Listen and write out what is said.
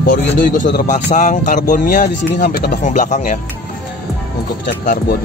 Power window juga sudah terpasang, karbonnya di sini sampai ke belakang-belakang ya. Untuk cat karbon.